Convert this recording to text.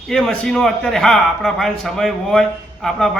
એ મશીનો અત્યારે, હા, આપણા પાસે સમય હોય, આપણા.